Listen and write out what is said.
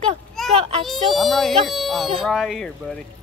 Go, go, Axel. I'm right here. I'm right here, buddy.